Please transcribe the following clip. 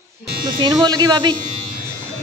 Machine बोल गई भाभी।